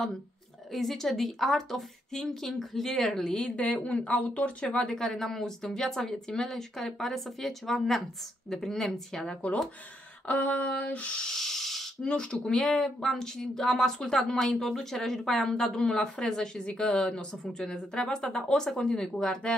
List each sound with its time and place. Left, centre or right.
0.7 s speech: centre
4.1 s speech: left
4.8 s speech: centre
10.2 s speech: left
11.1 s a sound: centre
12.0 s speech: left
16.7 s speech: left